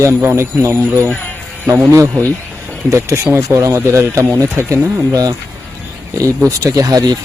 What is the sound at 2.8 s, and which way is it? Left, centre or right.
Speech, right.